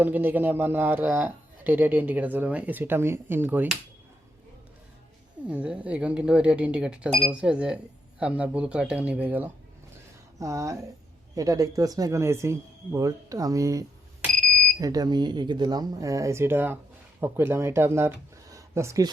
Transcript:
কিন্তু এখানে আপনার রেড ইন্ডিকেটার জ্বলবে। এসিটা আমি ইন করি, এখন কিন্তু রেড ইন্ডিকেটারটা জ্বলছে, যে আপনার ব্লু কালারটা নিভে গেল। এটা দেখতে পাচ্ছেন এখন এসি ভোল্ট। আমি এটা এঁকে দিলাম, এসিটা অফ করে দিলাম। এটা আপনার।